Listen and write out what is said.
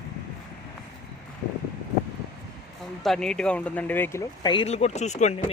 అంతా నీట్గా ఉంటుందండి వెహికల్. టైర్లు కూడా చూసుకోండి.